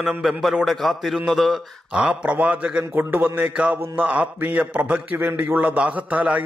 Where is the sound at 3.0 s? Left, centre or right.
Right.